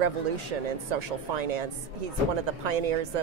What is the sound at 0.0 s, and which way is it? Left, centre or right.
Speech, right.